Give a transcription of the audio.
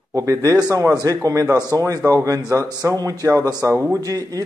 Obedeçam às recomendações da Organização Mundial da Saúde e